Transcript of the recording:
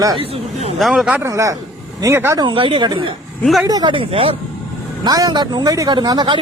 நான் உங்களுக்கு காட்டுறேன்ல, நீங்க காட்டுங்க, உங்க ஐடியா காட்டுங்க, உங்க ஐடியா காட்டுங்க சார். நான் ஏன் காட்டணும்? உங்க ஐடியா காட்டுங்க. நான் தான்.